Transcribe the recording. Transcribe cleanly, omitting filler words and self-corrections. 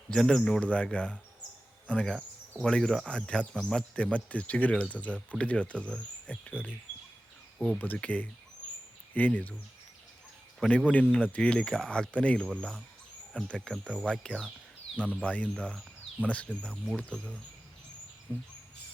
ಜನರನ್ನು ನೋಡಿದಾಗ ನನಗೆ ಒಳಗಿರೋ ಆಧ್ಯಾತ್ಮ ಮತ್ತೆ ಮತ್ತೆ ಚಿಗುರೇಳ್ತದೆ, ಪುಟಿದೇಳ್ತದೆ. ಆ್ಯಕ್ಚುಲಿ ಓ ಬದುಕೆ, ಏನಿದು, ಕೊನೆಗೂ ನಿನ್ನನ್ನು ತಿಳಿಯಲಿಕ್ಕೆ ಆಗ್ತಾನೇ ಇಲ್ವಲ್ಲ ಅಂತಕ್ಕಂಥ ವಾಕ್ಯ ನನ್ನ ಬಾಯಿಂದ ಮನಸ್ಸಿನಿಂದ ಮೂಡ್ತದೆ.